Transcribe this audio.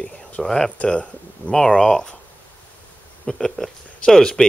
So I have to tomorrow off, so to speak.